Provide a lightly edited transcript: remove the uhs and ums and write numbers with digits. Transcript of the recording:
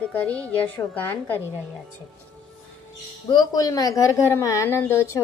કરી યશોગાન કરી રહ્યા છે. ગોકુલમાં ઘર ઘરમાં આનંદોત્સવ.